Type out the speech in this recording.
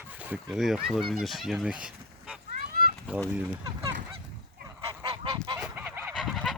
Köpeklere yapılabilir yemek bal yeri.